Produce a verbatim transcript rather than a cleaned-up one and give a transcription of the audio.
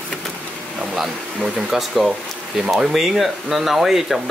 Đông lạnh mua trong Costco. Thì mỗi miếng á, nó nói trong.